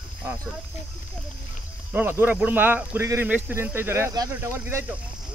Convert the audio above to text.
ಹಾಂ ಸರಿ ನೋಡಮ್ಮ, ದೂರ ಬುಡ್ಮ, ಕುರಿಗಿರಿ ಮೇಯ್ಸ್ತೀರಿ ಅಂತ ಇದ್ದಾರೆ.